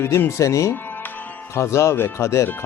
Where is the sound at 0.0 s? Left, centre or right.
Left.